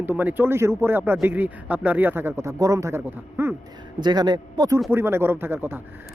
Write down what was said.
কিন্তু মানে 40-এর উপরে আপনার ডিগ্রি আপনার রিয়া থাকার কথা, গরম থাকার কথা, যেখানে প্রচুর পরিমাণে গরম থাকার কথা।